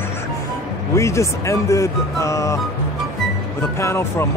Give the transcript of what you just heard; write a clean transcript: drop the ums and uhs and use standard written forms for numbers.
We just ended with a panel from